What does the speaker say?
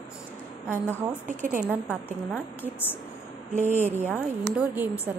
இந்த half ticket என்னன்னு பார்த்தீங்கன்னா kids play area, indoor games.